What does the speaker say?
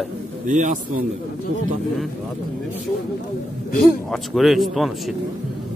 И асты мондай. Ачып көрөйүнчү, туугандар, ушул.